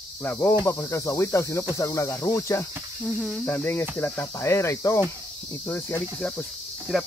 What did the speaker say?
La bomba para sacar su agüita, o si no, pues alguna garrucha. También la tapadera y todo. Entonces, si alguien quisiera, pues, ir a